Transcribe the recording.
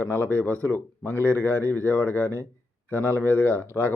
40 బస్సులు మంగళగిరి కానీ విజయవాడ కానీ తెనాలి మీదుగా రాక.